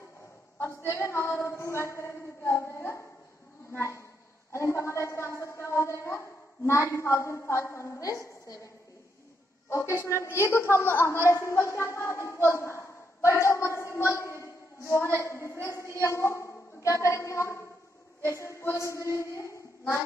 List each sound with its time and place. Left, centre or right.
0.6 s a woman's voice: left
9.7 s a woman's voice: left